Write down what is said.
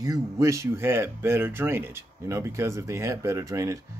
You wish you had better drainage, you know, because if they had better drainage,